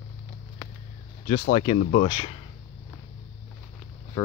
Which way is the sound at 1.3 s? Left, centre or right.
Left.